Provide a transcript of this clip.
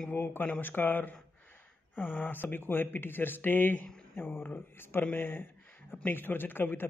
वो का नमस्कार। सभी को happy teachers day. और इस पर मैं अपनी एक स्वरचित कविता।